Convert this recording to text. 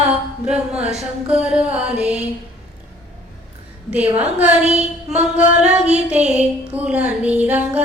ब्रह्मा शंकर आले. देवांगणी मंगल गीते फुलांनी रांगा.